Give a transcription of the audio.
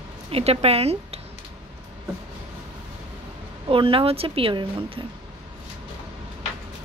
এটা প্যান্ট, ওড়না হচ্ছে পিওরের মধ্যে।